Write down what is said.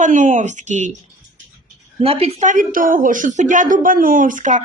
Дубановський. На підставі того, що суддя Дубановська.